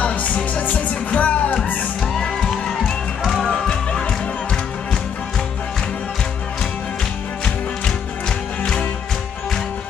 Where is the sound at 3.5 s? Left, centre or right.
Centre.